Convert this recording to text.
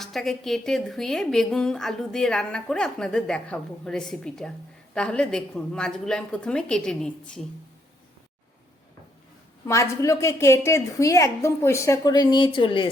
মাছটাকে কেটে ধুয়ে বেগুন আলু দিয়ে রান্না করে আপনাদের দেখাবো রেসিপিটা। তাহলে দেখুন, মাছগুলো আমি প্রথমে কেটে নিচ্ছি। মাছগুলোকে কেটে ধুয়ে একদম পরিষ্কার করে নিয়ে চলে।